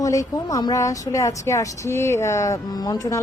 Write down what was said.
আলাইকুম। আমরা আসলে আজকে আসছি মন্ত্রণালয়।